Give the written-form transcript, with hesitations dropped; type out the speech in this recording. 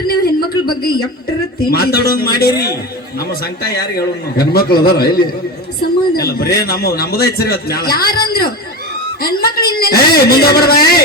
ನೀವು ಹೆಣ್ಮಕ್ಳ ಬಗ್ಗೆ ಎಟ್ಟರ ತಿಂಡಿ. ಮಾತಾಡೋಂಗ್ ಮಾಡಿರಿ. ನಮ್ಮ ಸಂಕಟ ಯಾರು ಹೇಳೋಣ ನಾವು? ಹೆಣ್ಮಕ್ಳು ಅದಾರ ಇಲ್ಲಿ? ಸಮಾಧಾನ. ಎಲ್ಲ ಬರೇ ನಮ್ಮದೈತ್ ಸರಿ ಇವತ್ತು ಮ್ಯಾಲ. ಯಾರಂದ್ರು ಹೆಣ್ಮಕ್ಳು ಇಲ್ಲ? ಏ, ಮುಂದೆ ಬರ್ಬಾ.